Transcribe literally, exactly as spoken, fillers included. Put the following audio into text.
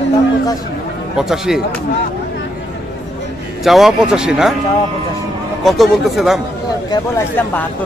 পঁচাশি চাওয়া, পঁচাশি না? কত বলতেছে দাম? কেবল আসলাম বাহাত্তর।